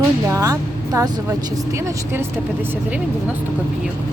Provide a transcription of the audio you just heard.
Руля, тазова частина 450 гривень 90 копійок.